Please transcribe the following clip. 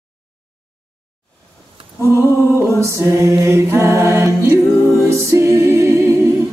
Oh, say, can you see?